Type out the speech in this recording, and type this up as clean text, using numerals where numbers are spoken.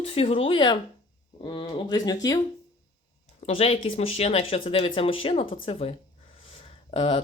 Фігурує у близнюків вже якийсь мужчина, якщо це дивиться мужчина, то це ви.